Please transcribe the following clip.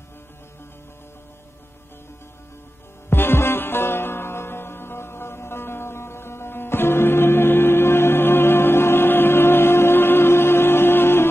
(no speech)